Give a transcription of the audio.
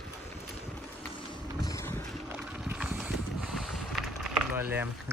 Loi lem.